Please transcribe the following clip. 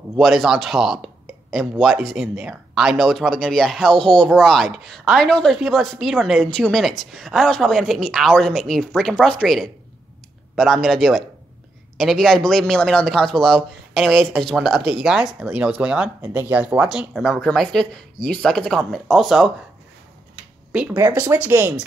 What is on top and what is in there. I know it's probably going to be a hellhole of a ride. I know there's people that speedrun it in 2 minutes. I know it's probably going to take me hours and make me freaking frustrated. But I'm going to do it. And if you guys believe me, let me know in the comments below. Anyways, I just wanted to update you guys and let you know what's going on. And thank you guys for watching. And remember, Crew Meisters, you suck as a compliment. Also, be prepared for Switch games.